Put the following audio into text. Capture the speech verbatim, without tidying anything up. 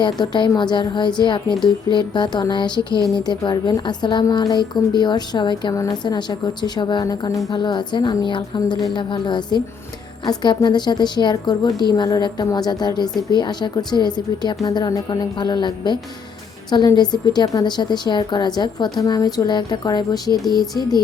এতটাই মজার হয় যে আপনি দুই প্লেট ভাত অনায়াসে খেয়ে নিতে পারবেন। আসসালামু আলাইকুম ভিউয়ার্স, সবাই কেমন আছেন? আশা করছি সবাই অনেক অনেক ভালো আছেন। আমি আলহামদুলিল্লাহ ভালো আছি। আজকে আপনাদের সাথে শেয়ার করব ডিম আলুর একটা মজাদার রেসিপি। আশা করছি রেসিপিটি আপনাদের অনেক অনেক ভালো লাগবে। চলেন রেসিপিটি আপনাদের সাথে শেয়ার করা যাক। প্রথমে আমি চুলায় একটা কড়াই বসিয়ে দিয়েছি। দিয়ে